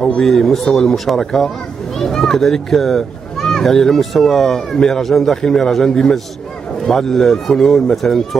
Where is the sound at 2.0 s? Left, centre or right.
Centre.